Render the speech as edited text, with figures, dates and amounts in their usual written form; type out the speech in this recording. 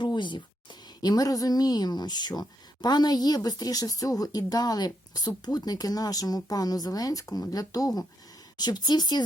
Грузів. І ми розуміємо, що пана Є бистріше всього і дали в супутники нашому пану Зеленському для того, щоб ці всі